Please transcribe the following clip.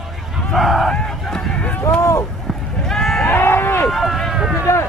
Let's go! Hey! Look at that!